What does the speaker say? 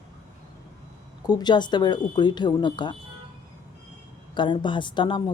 खूप जास्त वेळ उकळी ठेवू नका, कारण भाजताना मग.